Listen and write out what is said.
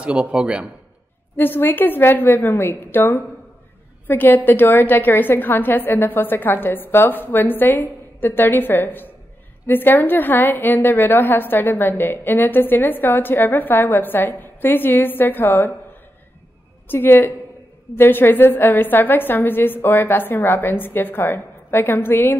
Basketball program. This week is Red Ribbon Week. Don't forget the door decoration contest and the poster contest, both Wednesday the 31st. The scavenger hunt and the riddle have started Monday, and if the students go to Urbanfly website, please use their code to get their choices of a Starbucks Jamba Juice or a Baskin-Robbins gift card by completing